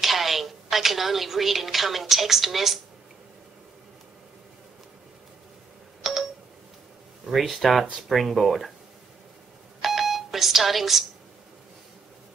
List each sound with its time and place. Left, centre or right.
0.0 s a woman's voice: centre
6.0 s telephone dialing: centre
7.3 s speech: centre
9.8 s doorbell: centre